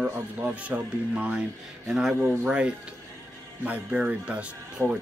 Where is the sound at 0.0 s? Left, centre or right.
Centre.